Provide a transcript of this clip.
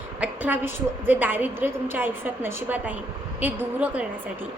18 विश्व जे दारिद्र्य तुमच्या आयुष्यात नशिबात आहे ते दूर करण्यासाठी.